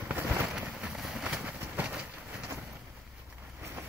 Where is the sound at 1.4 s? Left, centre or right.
Right.